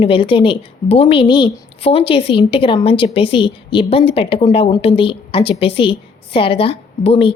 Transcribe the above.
వెళ్తేనే భూమిని ఫోన్ చేసి ఇంటికి రమ్మని చెప్పేసి ఇబ్బంది పెట్టకుండా ఉంటుంది అని చెప్పేసి శారద భూమి.